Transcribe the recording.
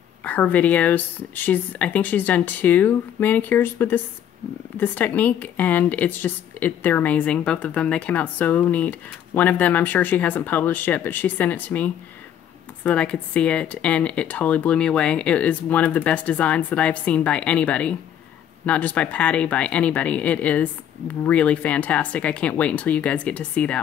Her videos, I think she's done 2 manicures with this technique, and it's just, they're amazing. Both of them, they came out so neat. One of them, I'm sure she hasn't published yet, but she sent it to me so that I could see it, and it totally blew me away. It is one of the best designs that I've seen by anybody, not just by Patty, by anybody. It is really fantastic. I can't wait until you guys get to see that.